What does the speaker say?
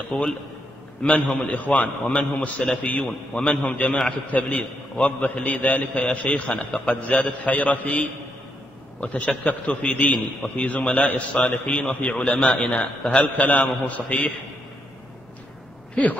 يقول: من هم الإخوان ومن هم السلفيون ومن هم جماعة التبليغ؟ وضح لي ذلك يا شيخنا، فقد زادت حيرتي وتشككت في ديني وفي زملاء الصالحين وفي علمائنا، فهل كلامه صحيح؟ في.